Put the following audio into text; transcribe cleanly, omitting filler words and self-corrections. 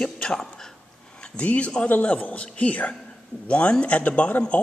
Tip top. These are the levels here. One at the bottom.